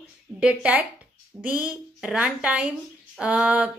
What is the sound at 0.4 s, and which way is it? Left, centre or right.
A woman's voice, centre.